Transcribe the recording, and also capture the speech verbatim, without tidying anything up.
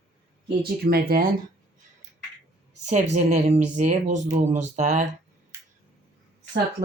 Gecikmeden sebzelerimizi buzluğumuzda sakla.